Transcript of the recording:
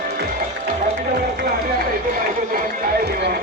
बाकीच्या मुलांना आम्ही आता इथे पाहिजे होतो, पण काय देवा.